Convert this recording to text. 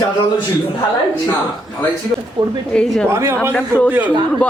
ঢালালো ছিল। ঢালাই ছিল। না, ঢালাই ছিল। এই যে আমরা প্রচুর।